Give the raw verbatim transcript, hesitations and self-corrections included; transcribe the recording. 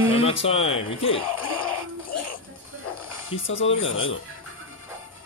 クライマックスタイムいけ。必殺技みたいなのないの？